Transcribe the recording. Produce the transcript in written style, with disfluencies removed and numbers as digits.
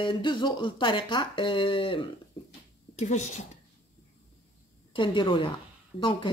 ندوزو للطريقة كيفاش تنديروا لها. Donc.